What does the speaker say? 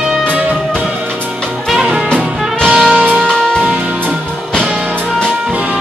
(no speech)